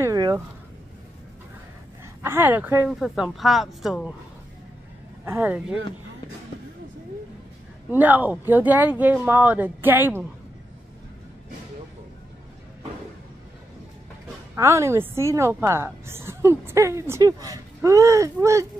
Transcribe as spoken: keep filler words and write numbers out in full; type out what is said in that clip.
Cereal. I had a craving for some pops though. I had a drink. No, your daddy gave them all to Gable. I don't even see no pops. Did you? Look, look.